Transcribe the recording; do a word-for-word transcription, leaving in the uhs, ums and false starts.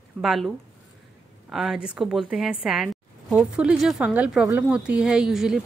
बालू, जिसको बोलते हैं सैंड। होपफुली जो फंगल प्रॉब्लम होती है यूजुअली।